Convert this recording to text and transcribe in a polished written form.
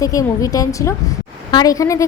থেকে movie time ছিল। আর এখানে।